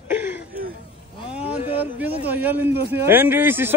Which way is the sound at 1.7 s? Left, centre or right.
Centre.